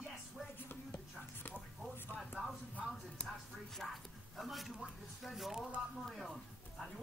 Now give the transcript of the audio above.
Yes, we're giving you the chance to pocket £45,000 in tax-free cash. Imagine what you could spend all that money on. And you